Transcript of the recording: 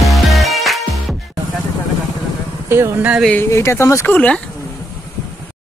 ଏ ଅନା ବେ, ଏଇଟା ତମ ସ୍କୁଲ?